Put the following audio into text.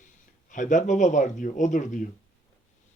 Haydar Baba var diyor. Odur diyor.